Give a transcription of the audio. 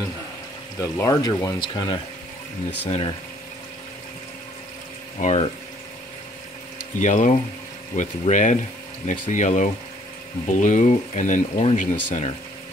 The larger ones kind of in the center are yellow with red next to yellow, blue, and then orange in the center.